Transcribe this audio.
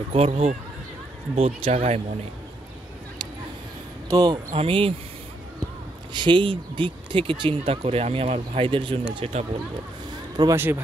গর্ববোধ জাগায় মনে। তো আমি সেই দিক থেকে চিন্তা করে আমি আমার ভাইদের জন্য যেটা বলবো, প্রবাসী।